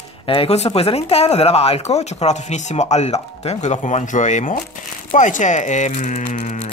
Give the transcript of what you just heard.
Con sorpresa all'interno della Valco, cioccolato finissimo al latte, che dopo mangeremo. Poi c'è.